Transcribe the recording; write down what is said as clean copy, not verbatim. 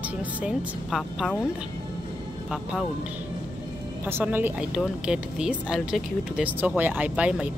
Cents per pound, per pound. Personally, I don't get this. I'll take you to the store where I buy my